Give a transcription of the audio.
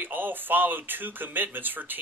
All follow two commitments for